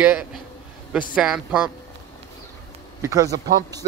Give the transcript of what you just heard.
Get the sand pump, because the pumps